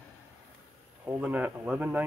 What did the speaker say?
Holding at 11.9.